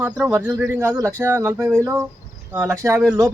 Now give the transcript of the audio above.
మాత్రం original reading కాదు, 1,40,000, 1,50,000 లోపు.